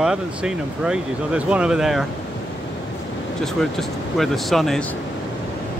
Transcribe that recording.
I haven't seen them for ages. Oh, there's one over there, just where the sun is.